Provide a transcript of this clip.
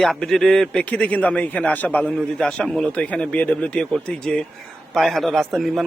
আপডেটের প্রেক্ষিতে কিন্তু আমি এখানে আসা, বালু নদীতে আসা। মূলত এখানে বিআইডব্লিউটিএ কর্তৃক যে পায়ে হাঁটা রাস্তা নির্মাণ।